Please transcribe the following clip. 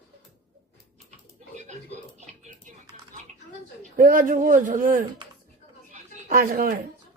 그래가지고 저는, 아, 잠깐만.